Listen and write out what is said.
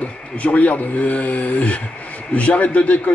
Je regarde, j'arrête de déconner.